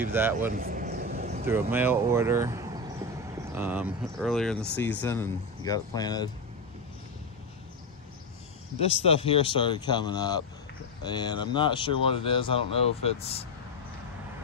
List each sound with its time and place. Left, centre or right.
0.1 s speech: centre
0.5 s a sound: right
1.5 s speech: centre
9.0 s speech: centre